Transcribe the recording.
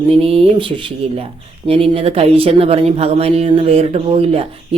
ഒന്നിനെയും ശിക്ഷിക്കില്ല. ഞാൻ ഇന്നത് കഴിച്ചെന്ന് പറഞ്ഞ് ഭഗവാനിൽ നിന്ന് വേറിട്ട് പോയില്ല.